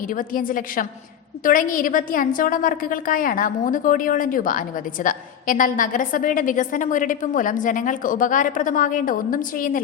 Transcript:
25 ലക്ഷം തുടങ്ങി 25ഓളം വർക്കുകൾക്കായാണ് 3 കോടിയോളം രൂപ അനുവദിച്ചത്. എന്നാൽ നഗരസഭയുടെ വികസന മുരടിപ്പ് മൂലം ജനങ്ങൾക്ക് ഉപകാരപ്രദമാകേണ്ട ഒന്നും ചെയ്യുന്നില്ല.